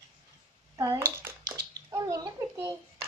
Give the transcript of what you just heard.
Guys, I'm in the.